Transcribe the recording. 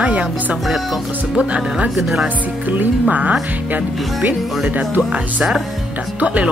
Yang bisa melihat gong tersebut adalah generasi kelima yang dipimpin oleh Datuk Azhar Datuk Lelo.